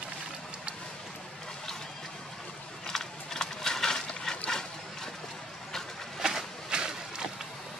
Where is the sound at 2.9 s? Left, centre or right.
Centre.